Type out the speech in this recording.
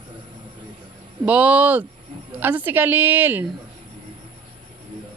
Bolt! Asa si Khalil?